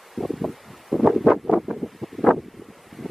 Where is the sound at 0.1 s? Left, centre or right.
Centre.